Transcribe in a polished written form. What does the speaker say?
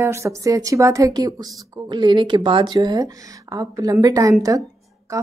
और सबसे अच्छी बात है कि उसको लेने के बाद जो है आप लंबे टाइम तक।